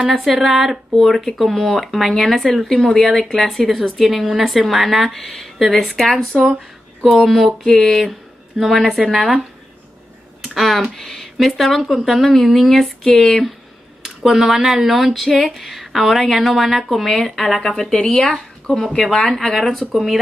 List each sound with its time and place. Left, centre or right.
0.1 s a woman's voice: centre
10.5 s a woman's voice: centre
13.0 s speech: centre
14.0 s a woman's voice: centre
19.1 s a woman's voice: centre